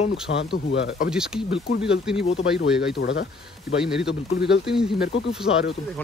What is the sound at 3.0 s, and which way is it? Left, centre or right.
Speech, left.